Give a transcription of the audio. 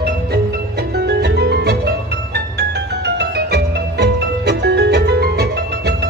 (no speech)